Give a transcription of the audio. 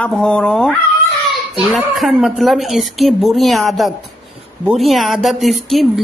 हो रो। लखन मतलब इसकी बुरी आदत, बुरी आदत इसकी।